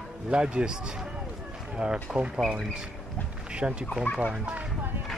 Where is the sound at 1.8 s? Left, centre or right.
Centre.